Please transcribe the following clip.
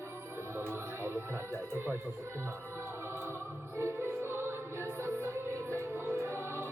เป็นบอลลูนเป่าลมขนาดใหญ่ค่อยๆปรากฏขึ้นมา